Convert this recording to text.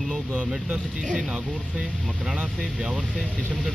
लोग मेड़ता सिटी से, नागौर से, मकराना से, ब्यावर से, किशनगढ़।